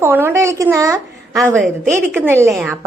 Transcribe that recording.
Phone കൊണ്ട് കളിക്കുന്ന? ആ വെറുതെ ഇരിക്കുന്നല്ലേ. അപ്പൊ.